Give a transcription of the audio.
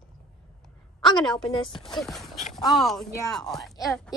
I'm gonna open this. Oh, yeah.